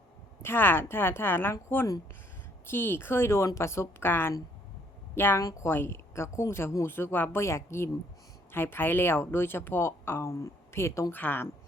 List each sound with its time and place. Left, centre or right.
0.4 s speech: left
2.6 s speech: left
5.4 s speech: left
5.6 s speech: left
11.1 s speech: left